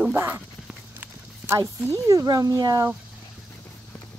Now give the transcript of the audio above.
Roomba. I see you, Romeo.